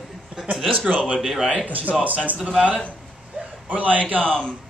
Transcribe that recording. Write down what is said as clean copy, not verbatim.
To this girl it would be, right? Because she's all sensitive about it. Or like,